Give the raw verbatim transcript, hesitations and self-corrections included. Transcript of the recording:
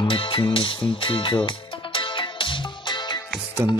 No tiene sentido. Esto no.